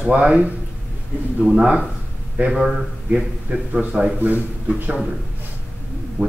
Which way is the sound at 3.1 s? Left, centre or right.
Right.